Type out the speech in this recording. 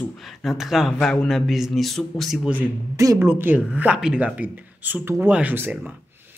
Nan travay ou, nan biznis ou, ou sipoze debloke rapid rapid, sou 3 jou sèlman.